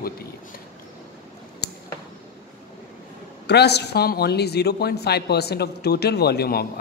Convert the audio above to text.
होती है। Crust form only 0.5% of total volume of.